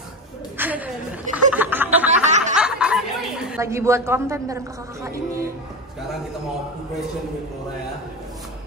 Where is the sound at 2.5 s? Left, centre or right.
Centre.